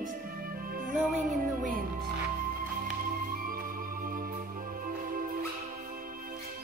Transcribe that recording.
Blowing in the wind.